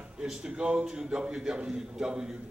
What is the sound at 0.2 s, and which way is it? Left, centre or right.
A man's voice, centre.